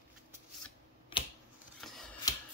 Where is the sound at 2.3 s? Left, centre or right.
Centre.